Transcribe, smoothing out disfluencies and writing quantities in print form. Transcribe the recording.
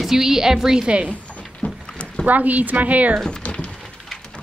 You eat everything. Rocky eats my hair.